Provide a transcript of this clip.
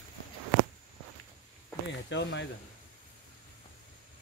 नाही, ह्याच्यावर नाही झालं.